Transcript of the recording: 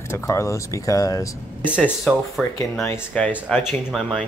To Carlos because this is so freaking nice, guys. I changed my mind.